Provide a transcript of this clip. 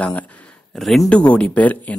2 கோடி பேர்.